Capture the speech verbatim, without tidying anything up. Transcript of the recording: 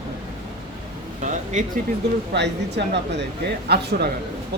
এই three পিসগুলোর price দিচ্ছি আমরা আপনাদেরকে আটশো টাকা করে।